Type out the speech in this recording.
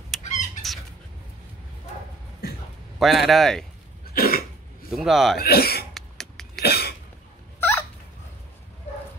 Quay lại đây. Đúng rồi.